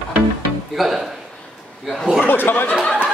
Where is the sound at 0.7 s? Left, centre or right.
Centre.